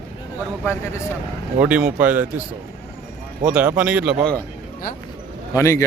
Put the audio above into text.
1.35 అయితే ఇస్తాను. 1.35 అయితే ఇస్తావు. పోతాయా పని గిట్లా బాగా? పని?